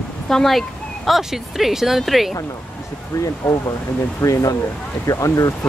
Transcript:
So I'm like, oh, she's 3, she's under 3. Time out. You said 3 and over, and then 3 and under. If you're under